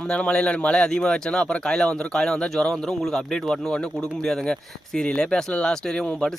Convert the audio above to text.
மழையில் மழை அதிகமாக வச்சேன்னா அப்புறம் காயில வந்துடும். காயில வந்தால் ஜுரம் வந்துடும். உங்களுக்கு அப்டேட் உடனே உடனே கொடுக்க முடியாதுங்க. சீரியலே பேசல லாஸ்ட் வரையும் உன் பாட்டு.